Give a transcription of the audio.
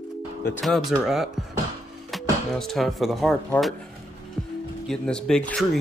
The tubs are up. Now it's time for the hard part, getting this big tree.